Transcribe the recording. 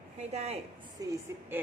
ให้ได้ 41